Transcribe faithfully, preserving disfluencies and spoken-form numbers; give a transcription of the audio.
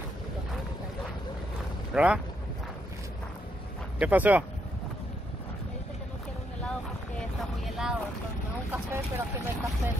¿Verdad? ¿Qué pasó? Me dice que no quiero un helado porque está muy helado. Entonces, un café, pero aquí no hay café.